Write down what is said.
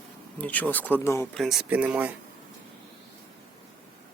Нічого складного, в принципі, немає.